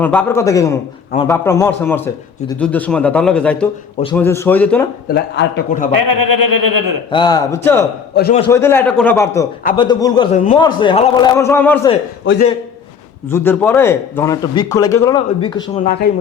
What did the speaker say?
আমার বাপের কথা কেন? আমার বাপটা মরছে মরছে, যদি যুদ্ধের সময় দাদার লগে যাইতো, ওই সময় যদি সই দিত না, তাহলে আরেকটা কোঠা বাড়তো। হ্যাঁ, বুঝছো, ওই সময় সই দিলে একটা কোঠা বাড়তো। আব্বা তো ভুল করছে, মরছে হালা বলে এমন সময় মরছে, ওই যে যুদ্ধের পরে যখন একটা বৃক্ষ লেগে গেল না, ওই বৃক্ষের সময় না খাই।